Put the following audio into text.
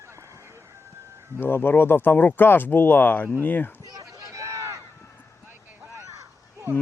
Білобородов, там рука ж була. Ні.